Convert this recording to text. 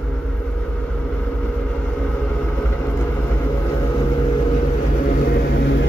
(no speech)